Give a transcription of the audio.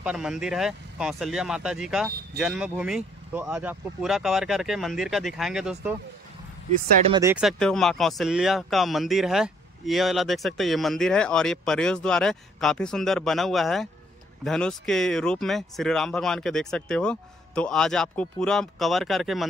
पर मंदिर है कौशल्या माता जी का जन्मभूमि। तो आज आपको पूरा कवर करके मंदिर का दिखाएंगे दोस्तों। इस साइड में देख सकते हो माँ कौशल्या का मंदिर है, ये वाला देख सकते हो ये मंदिर है और ये प्रवेश द्वार है, काफ़ी सुंदर बना हुआ है धनुष के रूप में श्री राम भगवान के, देख सकते हो। तो आज आपको पूरा कवर करके।